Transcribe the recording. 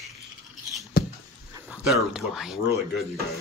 They look really good, you guys.